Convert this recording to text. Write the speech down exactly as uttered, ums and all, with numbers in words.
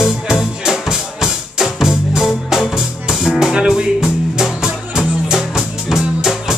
Louise.